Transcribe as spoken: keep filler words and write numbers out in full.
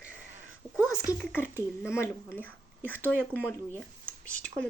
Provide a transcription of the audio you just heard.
У кого скільки картин намальованих? І хто яку малює? Пишіть в коментарях.